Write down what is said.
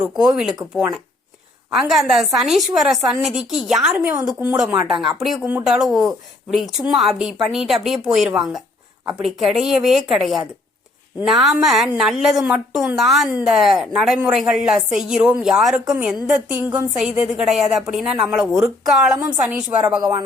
கோவிலுக்கு போனேன். அங்கே அந்த சனீஸ்வர சந்நிதிக்கு யாருமே வந்து கும்பிட மாட்டாங்க. அப்படியே கும்பிட்டாலும் இப்படி சும்மா அப்படி பண்ணிட்டு அப்படியே போயிடுவாங்க. அப்படி கிடையவே கிடையாது. நாம நல்லது மட்டும்தான் இந்த நடைமுறைகளில் செய்கிறோம், யாருக்கும் எந்த தீங்கும் செய்தது கிடையாது அப்படின்னா நம்மளை ஒரு காலமும் சனீஸ்வர பகவான்.